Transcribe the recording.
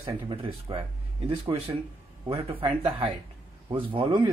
Centimeter square. In this question, we have to find the height whose volume.